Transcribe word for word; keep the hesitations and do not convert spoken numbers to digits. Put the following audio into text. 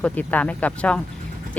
กดติดตามให้กับช่อง